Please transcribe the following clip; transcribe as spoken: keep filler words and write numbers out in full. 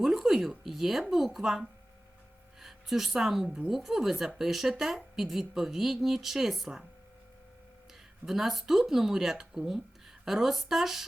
Кулькою є буква. Цю ж саму букву ви запишете під відповідні числа. В наступному рядку розташуйте.